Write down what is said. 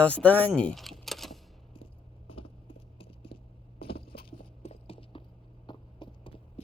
Останній.